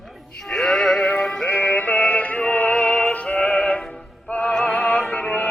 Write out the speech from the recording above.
Święty Melchiorze,